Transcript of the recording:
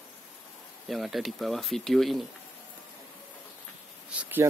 yang ada di bawah video ini. Sekian.